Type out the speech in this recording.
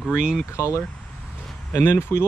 Green color. And then if we